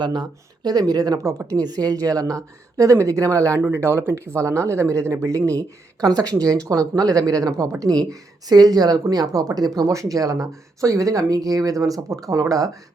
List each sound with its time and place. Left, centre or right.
0.7 s speech: right
3.6 s speech: right
5.2 s speech: right
7.8 s speech: right